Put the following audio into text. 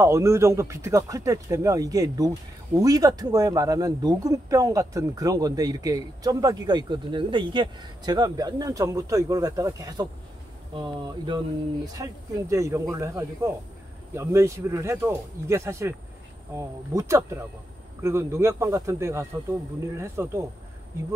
어느 정도 비트가 클 때 되면 이게 오이 같은 거에 말하면 노균병 같은 그런 건데 이렇게 점박이가 있거든요. 근데 이게 제가 몇 년 전부터 이걸 갖다가 계속 이런 살균제 이런 걸로 해가지고 연면 시비를 해도 이게 사실 못 잡더라고. 그리고 농약방 같은 데 가서도 문의를 했어도.